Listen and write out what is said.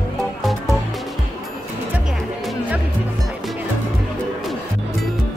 저기 해야 돼. 저기 찍으면 더 예쁘게 나와.